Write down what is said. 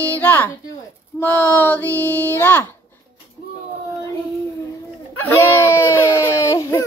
Molira. Yay!